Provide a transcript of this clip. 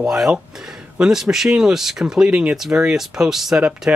While. When this machine was completing its various post-setup